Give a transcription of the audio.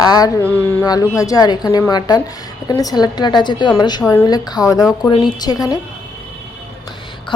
আর আলু ভাজা, আর এখানে মাটন, এখানে স্যালাড ট্যালাড আছে। তো আমরা সবাই মিলে খাওয়া দাওয়া করে নিচ্ছি এখানে।